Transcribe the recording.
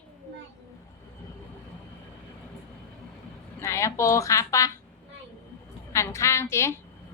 ไม่ ไหนอะโปครับปะ ไม่ หันข้างสิ